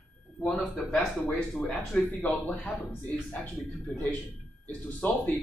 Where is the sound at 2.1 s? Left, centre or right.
Left.